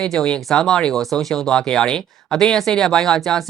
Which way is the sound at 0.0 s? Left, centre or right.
Centre.